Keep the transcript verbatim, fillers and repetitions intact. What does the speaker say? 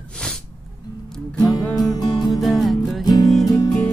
खबर हुँदा कहिले।